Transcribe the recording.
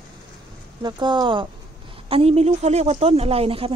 แล้วก็ อันนี้ไม่รู้เขาเรียกว่าต้นอะไรนะคะ